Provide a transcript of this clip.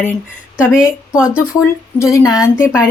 তবে পদ্মফুল যদি না আনতে পারেন।